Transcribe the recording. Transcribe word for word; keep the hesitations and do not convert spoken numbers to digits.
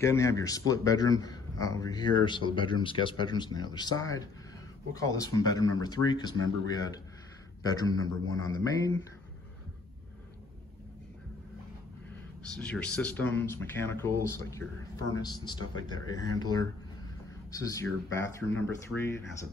Again, you have your split bedroom uh, over here. So the bedrooms, guest bedrooms on the other side. We'll call this one bedroom number three because remember we had bedroom number one on the main. This is your systems, mechanicals, like your furnace and stuff like that, air handler. This is your bathroom number three. It has a